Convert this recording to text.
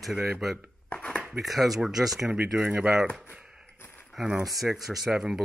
Today, but because we're just going to be doing about, I don't know, 6 or 7